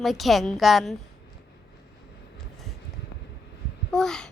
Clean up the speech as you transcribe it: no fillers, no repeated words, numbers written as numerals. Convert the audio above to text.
มาแข่งกัน โอ้ย